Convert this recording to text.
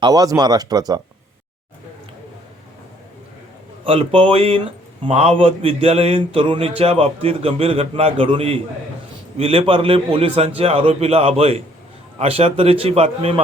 आवाज महाराष्ट्राचा. अल्पवयीन महाविद्यालयीन तरुणीच्या बाबतीत गंभीर घटना घडून विलेपार्ले पोलिसांचे आरोपीला अभय, अशा तऱ्हेची बातमी.